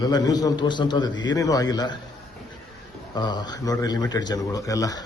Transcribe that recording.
ಎಲ್ಲ ನ್ಯೂಸ್ನಲ್ಲಿ ತೋರಿಸಂಥದ್ದು ಏನೇನೂ ಆಗಿಲ್ಲ. ನೋಡ್ರಿ, ಲಿಮಿಟೆಡ್ ಜನಗಳು ಎಲ್ಲ.